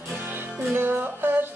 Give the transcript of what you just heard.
Now as